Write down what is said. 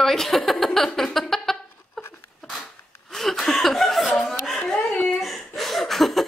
Almost ready.